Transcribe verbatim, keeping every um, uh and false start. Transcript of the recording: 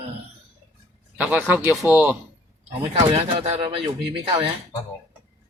แล้วก็เข้าเกียร์ four เอาไม่เข้านะถ้าถ้าเรามาอยู่ P ไม่เข้านะ ครับผม